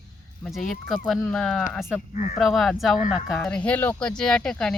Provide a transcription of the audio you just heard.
म्हणजे इतकं पण असं प्रवाहात जाऊ नका. तर हे लोक ज्या ठिकाणी.